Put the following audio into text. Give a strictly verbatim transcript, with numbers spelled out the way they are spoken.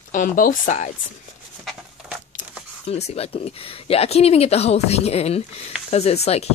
on both sides. I'm gonna see if I can, yeah, I can't even get the whole thing in because it's like